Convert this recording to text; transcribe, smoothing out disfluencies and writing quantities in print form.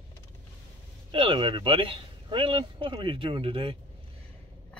Hello, everybody. Raylin, what are we doing today?